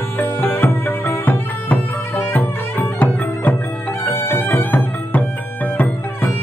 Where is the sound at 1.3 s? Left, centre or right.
Left.